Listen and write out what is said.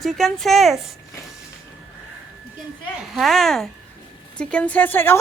Chicken শেষ। হ্যাঁ, chicken শেষ হয়ে গেল।